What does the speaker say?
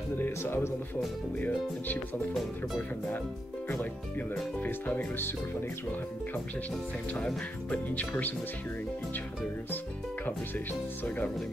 The day, so I was on the phone with Aaliyah, and she was on the phone with her boyfriend Matt, or like, you know, they're FaceTiming. It was super funny because we were all having conversations at the same time, but each person was hearing each other's conversations, so it got really